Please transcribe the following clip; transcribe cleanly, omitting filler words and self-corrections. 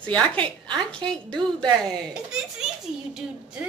See, I can't do that. It's easy. You do.